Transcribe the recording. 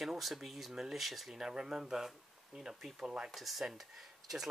Can also be used maliciously. Now remember, people like to send, just